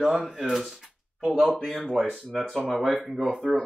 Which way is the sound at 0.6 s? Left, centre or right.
Centre.